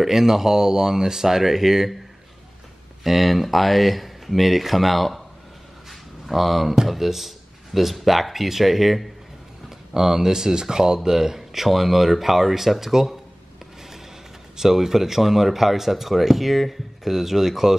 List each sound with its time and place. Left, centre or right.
0.0 s speech: centre
3.0 s speech: centre
5.9 s a sound: centre
6.9 s speech: centre
9.9 s speech: centre
14.6 s speech: centre